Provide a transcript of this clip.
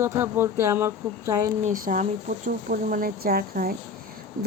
কথা বলতে আমার খুব চায়ের নেশা, আমি প্রচুর পরিমাণে চা খাই।